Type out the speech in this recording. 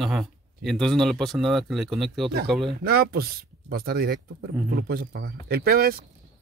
Ajá. Y entonces no le pasa nada que le conecte otro cable. No, pues va a estar directo, pero tú lo puedes apagar. El pedo es.